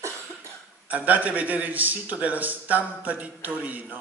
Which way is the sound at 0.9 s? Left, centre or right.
Right.